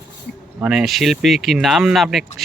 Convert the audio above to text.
মানে শিল্পী কি নাম না আপনি?